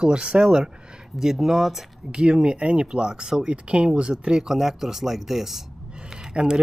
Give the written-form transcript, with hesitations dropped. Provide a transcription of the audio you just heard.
Seller did not give me any plug, so it came with the three connectors like this. And